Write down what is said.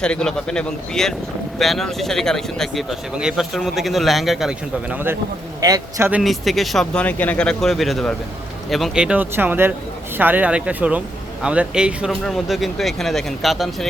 শাড়িগুলো পাবেন এবং বিয়ের বেনারসি শাড়ি কালেকশন থাকবে এই পাশে, এবং এই পাশটার মধ্যে কিন্তু লেহেঙ্গার কালেকশন পাবেন। আমাদের এক ছাদের নিচ থেকে সব ধরনের কেনাকাটা করে বেরোতে পারবেন। এবং এটা হচ্ছে আমাদের শাড়ির আরেকটা শোরুম। আমাদের এই শোরুমটার মধ্যেও কিন্তু এখানে দেখেন কাতান শাড়ি।